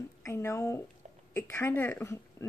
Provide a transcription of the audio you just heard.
I know it kind of,